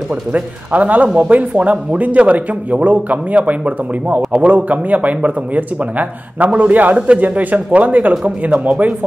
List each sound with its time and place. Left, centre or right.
0.1 s a man's voice: right